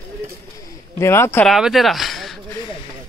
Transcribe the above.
दिमाग खराब है तेरा।